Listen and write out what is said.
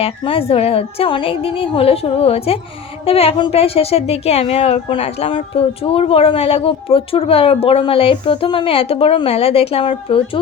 এক মাস ধরে হচ্ছে, অনেক দিনই হলো শুরু হয়েছে, তবে এখন প্রায় শেষের দিকে। আমি আর অর্পণ আসলাম। আর প্রচুর বড় মেলা গো, প্রচুর বড় বড় মেলা। এই প্রথম আমি এত বড় মেলা দেখলাম, আর প্রচুর।